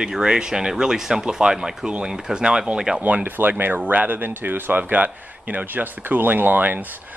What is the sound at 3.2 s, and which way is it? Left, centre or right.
Speech, right.